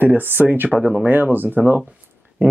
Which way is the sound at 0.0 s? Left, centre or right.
Right.